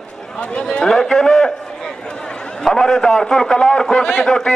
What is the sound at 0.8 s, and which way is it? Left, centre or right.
Speech, centre.